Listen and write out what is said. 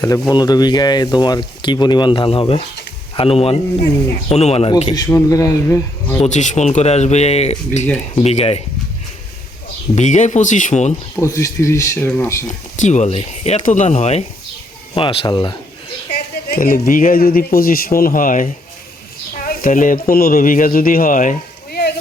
তাহলে 15 বিঘায় তোমার কি পরিমাণ ধান হবে অনুমান আর কি? 25 মণ করে আসবে। 25 মণ করে আসবে। বিঘায়। বিঘায়, বিঘায় 25 মণ? 25-30 এরকম আসে। কি বলে, এত ধান হয়? মাশাল্লাহ। তাহলে বিঘায় যদি 25 মণ হয়, তাহলে 15 বিঘা যদি হয়।